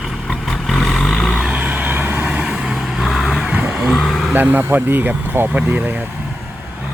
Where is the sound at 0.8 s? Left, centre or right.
Centre.